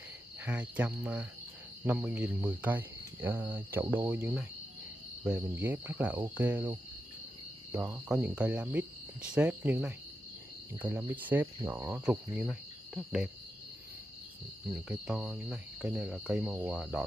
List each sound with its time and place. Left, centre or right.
0.4 s speech: centre
14.7 s speech: centre